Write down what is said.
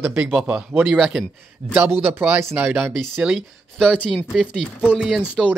The Big Bopper, what do you reckon? Double the price? No, don't be silly. $1,350 fully installed.